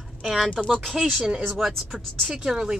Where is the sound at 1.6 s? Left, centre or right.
Centre.